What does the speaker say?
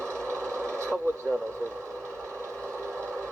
차보지 않아서.